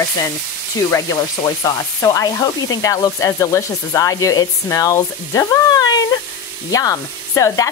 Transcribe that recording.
To regular soy sauce. So I hope you think that looks as delicious as I do. It smells divine. Yum. So that's